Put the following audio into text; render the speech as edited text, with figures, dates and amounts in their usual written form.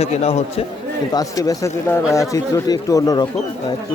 কেনা হচ্ছে, কিন্তু আজকে বেচা কেনার চিত্রটি একটু অন্যরকম। একটু।